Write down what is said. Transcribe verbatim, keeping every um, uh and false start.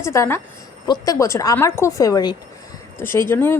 তা না, প্রত্যেক বছর আমার খুব ফেভারিট, তো সেই জন্যই আমি।